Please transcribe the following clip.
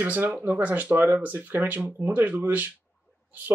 Se você não conhece a história, você fica realmente com muitas dúvidas.